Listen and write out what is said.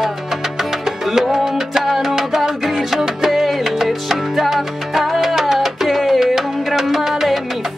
Lontano dal grigio delle città, che un gran male mi